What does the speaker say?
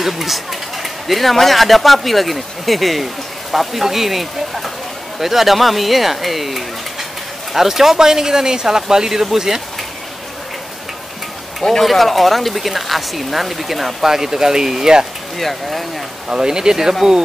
Direbus. Jadi namanya ada papi lagi nih. Papi begini. Kalau itu ada mami ya nggak? Harus coba ini kita nih salak Bali direbus ya. Oh, jadi kalau orang dibikin asinan, dibikin apa gitu kali ya? Iya, kayaknya. Kalau ini dia direbus.